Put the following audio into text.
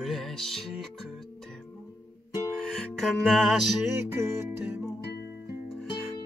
嬉しくても悲しくても。